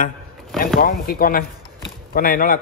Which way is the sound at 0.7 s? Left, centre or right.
Left.